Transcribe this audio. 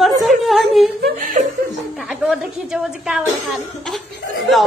पर्छ नि अनि। खाएको मात्रै खिचेपछि कहाँबाट खाने? ल।